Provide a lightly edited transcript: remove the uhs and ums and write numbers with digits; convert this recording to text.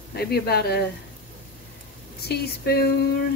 Maybe about a teaspoon.